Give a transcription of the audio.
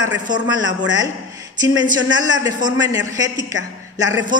Reforma laboral, sin mencionar la reforma energética, la reforma